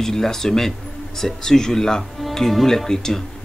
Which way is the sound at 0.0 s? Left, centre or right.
Centre.